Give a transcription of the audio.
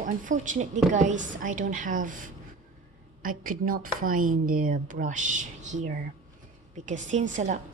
Unfortunately, guys, I could not find the brush here because Sinseollo